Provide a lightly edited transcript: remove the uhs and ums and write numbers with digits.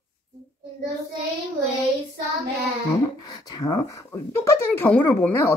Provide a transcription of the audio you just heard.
In the same way, some men 자, 똑같은 경우를 보면.